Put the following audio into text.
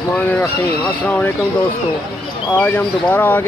रहीम। अस्सलाम वालेकुम दोस्तों, आज हम दोबारा आ गए।